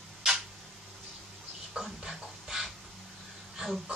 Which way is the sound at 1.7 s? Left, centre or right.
Centre.